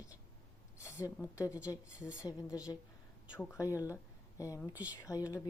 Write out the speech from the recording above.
Sizi mutlu edecek, sizi sevindirecek, çok hayırlı, müthiş hayırlı bir